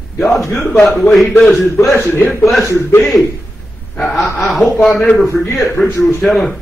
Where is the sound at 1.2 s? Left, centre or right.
Left.